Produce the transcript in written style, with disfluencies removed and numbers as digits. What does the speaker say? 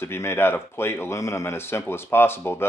To be made out of plate aluminum and as simple as possible.